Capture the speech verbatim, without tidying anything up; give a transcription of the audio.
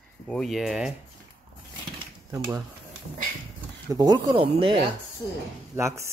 Oh yeah. 일단 뭐야? 근데 먹을 건 없네. 락스. 락스.